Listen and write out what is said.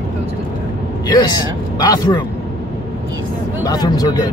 Yes, bathroom. Yes. Bathrooms are good.